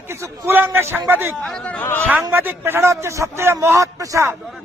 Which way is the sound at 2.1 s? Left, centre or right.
Right.